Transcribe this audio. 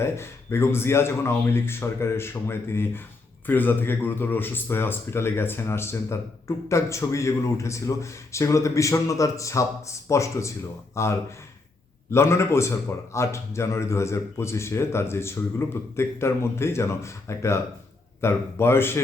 বেগম জিয়া যখন আওয়ামী লীগ সরকারের সময় তিনি ফিরোজা থেকে গুরুতর অসুস্থ হয়ে হসপিটালে গেছেন, আসছেন, তার টুকটাক ছবি যেগুলো উঠেছিল সেগুলোতে বিষণ্ণতার ছাপ স্পষ্ট ছিল। আর লন্ডনে পৌঁছার পর 8 জানুয়ারি 2025-এ তার যে ছবিগুলো প্রত্যেকটার মধ্যেই যেন একটা তার বয়সের।